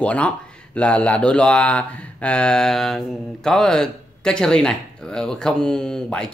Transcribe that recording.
Của nó là đôi loa có cái series này 079.